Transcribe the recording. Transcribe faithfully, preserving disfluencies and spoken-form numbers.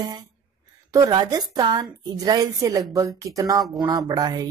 हैं। तो राजस्थान इजराइल से लगभग कितना गुना बड़ा है?